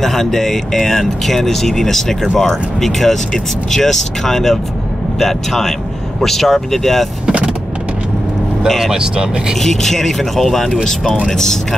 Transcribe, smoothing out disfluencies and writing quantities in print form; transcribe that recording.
The Hyundai, and Ken is eating a Snicker bar because it's just kind of that time. We're starving to death. That was my stomach. He can't even hold on to his phone. It's kind